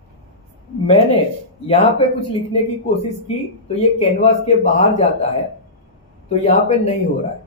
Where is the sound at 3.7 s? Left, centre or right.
Centre.